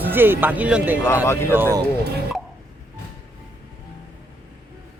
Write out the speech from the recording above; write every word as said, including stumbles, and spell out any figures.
이제 막 일 년 된 거야. 아, 막 일 년 어. 되고.